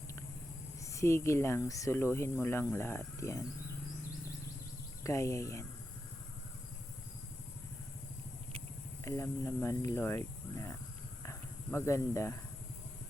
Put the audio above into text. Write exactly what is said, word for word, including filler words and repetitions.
Sige lang, suluhin mo lang lahat yan. Kaya yan. Alam naman, Lord, na maganda.